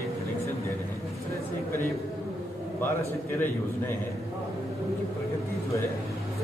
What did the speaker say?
Connection दे रहे हैं। इस तरह से करीब 12 से 13 योजनाएं हैं, उनकी प्रगति जो है।